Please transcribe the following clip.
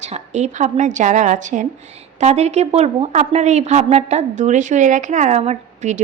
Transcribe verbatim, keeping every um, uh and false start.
আচ্ছা, এই ভাবনা যারা আছেন তাদেরকে বলবো আপনারা এই ভাবনাটা দূরে সরে রাখেন আর আমার ভিডিও।